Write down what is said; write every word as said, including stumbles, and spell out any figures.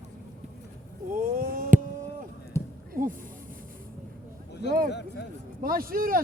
Oo. Uf. Dört. Başlıyoruz.